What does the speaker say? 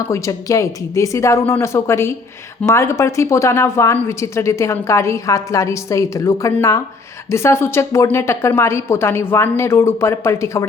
કોઈ જગ્યાએથી દેશી દારૂનો નશો કરી માર્ગ પરથી પોતાના વાન વિચિત્ર રીતે હંકારી હાથલારી સહિત લોખંડના દિશાસૂચક બોર્ડને ટક્કર મારી પોતાની વાનને રોડ ઉપર પલટી ખવડાવી.